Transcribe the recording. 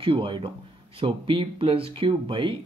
Q ஆகிடும். So P plus Q by